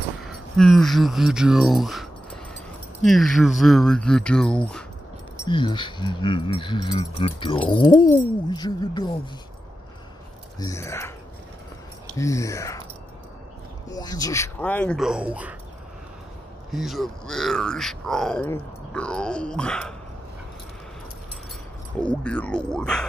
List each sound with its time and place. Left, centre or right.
0.2 s speech: centre
5.5 s speech: centre
10.6 s speech: centre
12.2 s speech: centre
13.8 s speech: centre
16.7 s speech: centre
22.2 s speech: centre